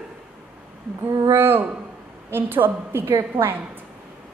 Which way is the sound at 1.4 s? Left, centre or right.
Right.